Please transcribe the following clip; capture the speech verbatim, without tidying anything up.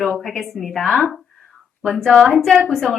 하겠습니다. 먼저 한자 구성을